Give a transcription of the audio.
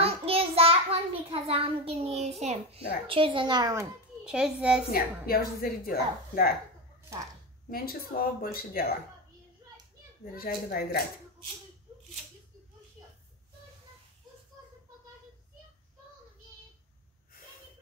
Don't use that one because I'm gonna use him. Давай. Choose another one. Choose this one. Нет, Я уже зарядила. Oh. Давай. Sorry. Меньше слов, больше дела. Заряжай, давай играть.